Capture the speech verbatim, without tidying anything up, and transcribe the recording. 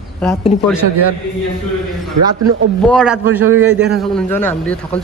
रात पनि परिसक्यो यार, रात पनि ओभर रात परिसक्यो। देख्न सक्नुहुन्छ भने हामीले थकल।